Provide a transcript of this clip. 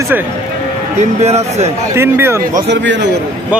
তিন বিয়ান আছে। তিন বিয়ন। বছর বিয়ান গরু।